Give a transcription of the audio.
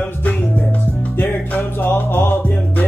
Comes demons. There comes all them.